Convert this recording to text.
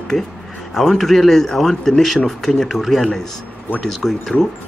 Okay? I want the nation of Kenya to realize what is going through.